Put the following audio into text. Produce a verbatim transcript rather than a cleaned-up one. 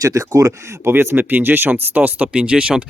Tych kur powiedzmy pięćdziesiąt, sto, sto pięćdziesiąt.